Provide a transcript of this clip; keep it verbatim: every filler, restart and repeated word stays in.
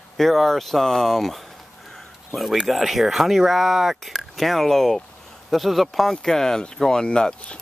Here are some, what do we got here? Honey rock cantaloupe. This is a pumpkin. It's growing nuts.